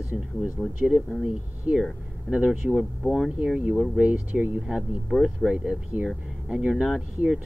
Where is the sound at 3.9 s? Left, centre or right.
Centre.